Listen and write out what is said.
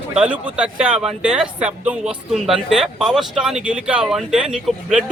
తలుపు తట్టావంటే శబ్దం వస్తుందంతే, పవర్ స్టార్ని గెలికావంటే నీకు బ్లడ్.